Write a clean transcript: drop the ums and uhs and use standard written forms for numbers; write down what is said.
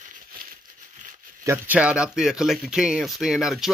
Got the child out there collecting cans, staying out of trouble.